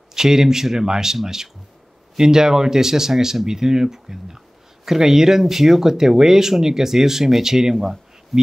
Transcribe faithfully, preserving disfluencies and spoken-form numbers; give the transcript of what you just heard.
재림시를 말씀하시고 인자가 올 때 세상에서 믿음을 보겠느냐. 그러니까 이런 비유 끝에 왜 예수님께서 예수님의 재림과